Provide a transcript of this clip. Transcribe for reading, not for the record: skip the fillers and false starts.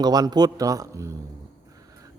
กับวันพุธเนาะ